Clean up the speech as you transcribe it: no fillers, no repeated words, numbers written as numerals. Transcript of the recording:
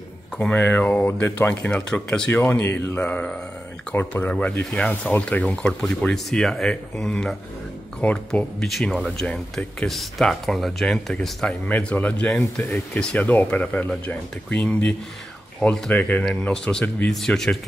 Come ho detto anche in altre occasioni, il corpo della Guardia di Finanza, oltre che un corpo di polizia, è un corpo vicino alla gente, che sta con la gente, che sta in mezzo alla gente e che si adopera per la gente. Quindi, oltre che nel nostro servizio,